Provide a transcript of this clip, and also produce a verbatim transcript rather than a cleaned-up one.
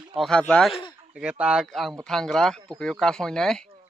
Okhajak hingke tak ang bo thangra pukri o kasoinai.